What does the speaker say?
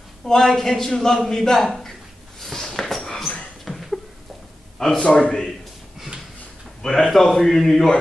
Why can't you love me back? I'm sorry, babe, but I fell for you in New York.